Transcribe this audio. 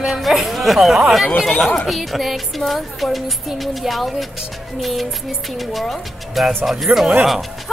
Remember. A lot. I'm gonna compete next month for Miss Teen Mundial, which means Miss Teen World. That's all. You're gonna win. Wow.